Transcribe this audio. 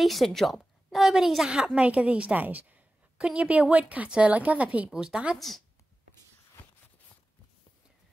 Decent job. Nobody's a hatmaker these days. Couldn't you be a woodcutter like other people's dads?